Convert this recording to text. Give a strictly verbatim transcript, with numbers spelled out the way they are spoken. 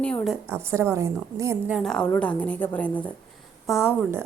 യോട് അപ്സര പറയുന്നു, നീ എന്തിനാണ് അവളോട് അങ്ങനെയൊക്കെ പറയുന്നത്? പാവമുണ്ട്.